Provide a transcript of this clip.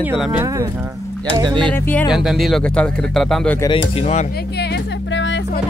El ambiente, ajá. Ya entendí, ya entendí lo que estás tratando de querer insinuar. Es que eso es prueba de sonido.